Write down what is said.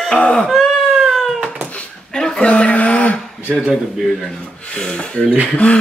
I don't feel good at all. We should have drank the beer right now. Earlier.